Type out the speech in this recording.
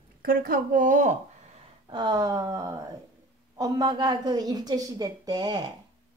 그렇게 하고 엄마가 그 일제시대 때.